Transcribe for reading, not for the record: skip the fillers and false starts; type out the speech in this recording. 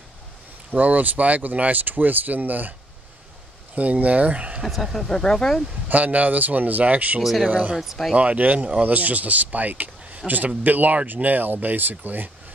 Railroad spike with a nice twist in the thing there. That's off of a railroad? No, this one is actually... You said a railroad spike. Oh, I did? Oh, that's just a spike. Okay. Just a bit large nail, basically.